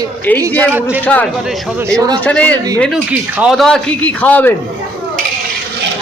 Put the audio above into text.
এই যে অনুষ্ঠান, এই অনুষ্ঠানে মেনু কি, খাওয়া দাওয়া কি কি খাওয়াবেন?